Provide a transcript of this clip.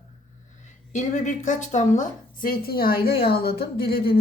Elimi birkaç damla zeytinyağı ile yağladım. Dilediğiniz